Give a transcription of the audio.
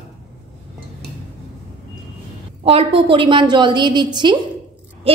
অল্প পরিমাণ জল দিয়ে দিচ্ছি।